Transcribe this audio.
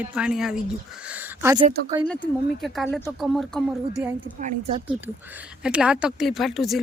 પાણી આવી ગયું. આજે તો કંઈ નથી. મમ્મી કે કાલે તો કમર કમર સુધી અહીંથી પાણી જતું હતું, એટલે આ તકલીફ હાટું જે.